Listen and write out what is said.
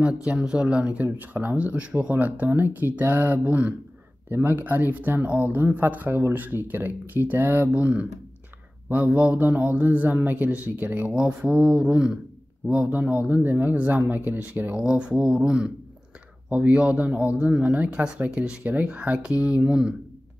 Aytgan misollarni ko'rib chiqamiz. Ushbu holatda mana kitabun, demak alifdan oldin fatha bo'lishligi kerak. Kitabun va vovdan oldin zamma kelishi kerak. G'ofurun, vovdan oldin demak zamma kelishi kerak. G'ofurun. Hop, yodan oldin mana kasra kelishi kerak. Hakimun.